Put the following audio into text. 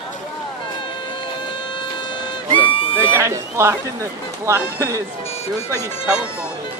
That guy's flapping his. He looks like he's telephoning.